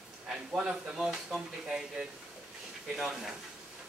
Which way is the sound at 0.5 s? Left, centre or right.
Centre.